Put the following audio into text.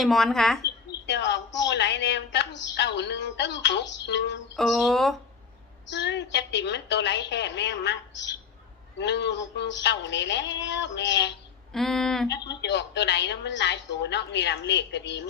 หมอนคะ จะออกคู่ไหลแนวทั้ง91ทั้ง61 โอ้ เฮ้ยจะติ่มมันตัวไหลแท้แม่มา169นี่แล้วแม่ อืม จักมันจะออกตัวไหนเนาะมันหลายตัวเนาะมีลำเลขก็ดี